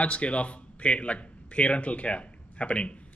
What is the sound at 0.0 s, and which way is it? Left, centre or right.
Speech, left.